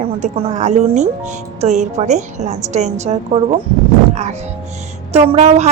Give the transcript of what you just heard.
এর মধ্যে কোনো আলু নেই। তো এরপরে লাঞ্চটা এনজয় করব। আর তোমরাও।